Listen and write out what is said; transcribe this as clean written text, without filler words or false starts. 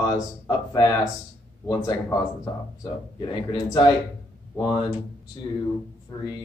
Pause, up fast, 1 second pause at the top. So get anchored in tight. 1, 2, 3.